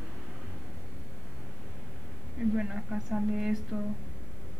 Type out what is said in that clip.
Y bueno, acá sale esto.